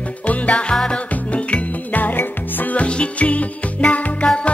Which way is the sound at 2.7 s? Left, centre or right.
Left.